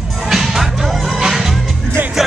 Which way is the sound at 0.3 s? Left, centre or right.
Centre.